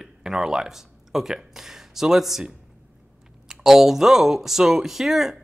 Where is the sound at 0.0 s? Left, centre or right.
Centre.